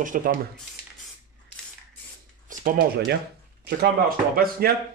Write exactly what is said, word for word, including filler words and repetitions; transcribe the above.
Coś to tam wspomoże, nie? Czekamy, aż to obeschnie.